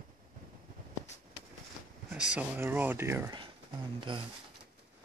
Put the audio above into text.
I saw a raw deer and.